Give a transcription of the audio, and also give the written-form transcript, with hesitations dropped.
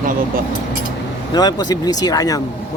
Nababa. Ano kaya posibleng sira niya?